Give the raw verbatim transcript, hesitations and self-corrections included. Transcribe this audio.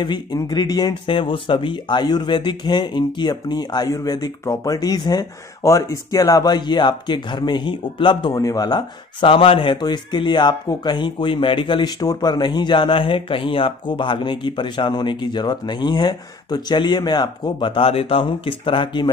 भी इंग्रेडिएंट्स हैं वो सभी आयुर्वेदिक हैं, इनकी अपनी आयुर्वेदिक प्रॉपर्टीज हैं और इसके अलावा ये आपके घर में ही उपलब्ध होने वाला सामान है। तो इसके लिए आपको कहीं कोई मेडिकल स्टोर पर नहीं जाना है, कहीं आपको भागने की, परेशान होने की जरूरत नहीं है। तो चलिए मैं आपको बता देता हूं किस तरह की।